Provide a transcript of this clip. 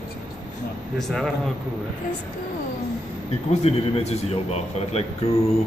Dis regtig nou cool, hè. Dis cool. Hier, kom ons doen hierdie net soos die hele dag, want dit lyk cool.